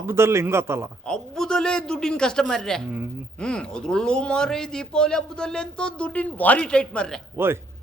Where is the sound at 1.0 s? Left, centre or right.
Centre.